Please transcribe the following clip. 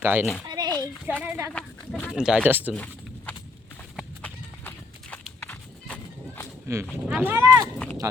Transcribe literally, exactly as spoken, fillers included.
काय नाही. अरे चढायला जागा. जायचंच तुम्ही. हम्म. आम्हाला.